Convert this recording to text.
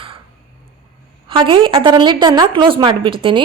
ಹಾಗೆ ಅದರ ಲಿಡ್ಡನ್ನು ಕ್ಲೋಸ್ ಮಾಡಿಬಿಡ್ತೀನಿ.